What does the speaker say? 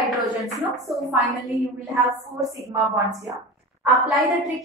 Hydrogens, no? So finally you will have 4 sigma bonds here. Apply the trick.